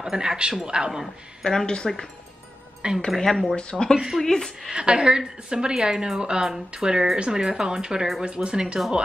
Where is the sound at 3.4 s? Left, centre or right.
Left.